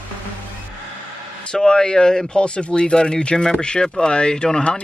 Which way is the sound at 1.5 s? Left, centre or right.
Left.